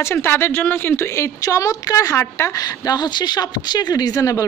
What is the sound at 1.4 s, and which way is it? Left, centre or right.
Speech, left.